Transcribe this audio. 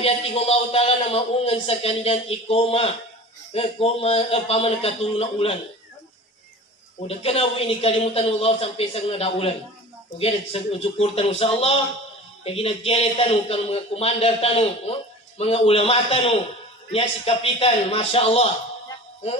Tig u Allahu Ta'ala na maungen sa kanilan i kauma, upama na katulu na ulan. U dikena bu inikalimu tanu nu Allah sampay sa guna da ulan. Ugaid sukur tanu sa Allah, kagina gailay tanu kanu manga commander tanu, manga ulama tanu, nia si Kapitan, masha Allah.